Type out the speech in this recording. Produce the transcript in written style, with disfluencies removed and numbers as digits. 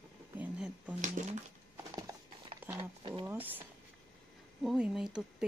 Yan, headphone niya. Tapos, uy, may toothpaste.